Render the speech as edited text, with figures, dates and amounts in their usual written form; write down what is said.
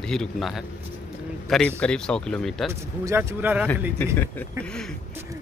ही रुकना है, करीब करीब 100 किलोमीटर। भूजा चूरा रख लीजिए।